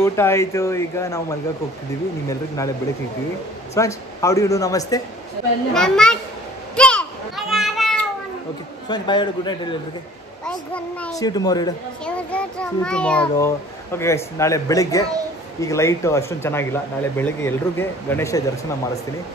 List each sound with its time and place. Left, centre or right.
0.0 s a child's voice: centre
2.2 s a child's voice: centre
3.7 s a child's voice: centre
6.7 s children playing: centre
8.8 s a child's voice: centre
10.4 s a child's voice: centre